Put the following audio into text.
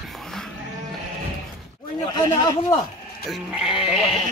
وين القناعة في الله.